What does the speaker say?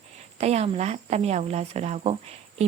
တက်ရမလားတက်မရဘူးလားဆိုတာကို။